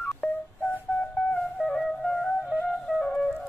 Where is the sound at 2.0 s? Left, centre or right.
Centre.